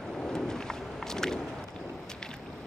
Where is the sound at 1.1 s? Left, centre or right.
Centre.